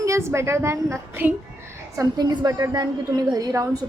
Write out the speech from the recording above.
Is better than nothing, something is better than की तुम्ही घरी राहून.